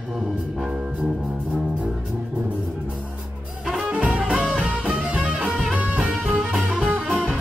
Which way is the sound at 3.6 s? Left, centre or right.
Centre.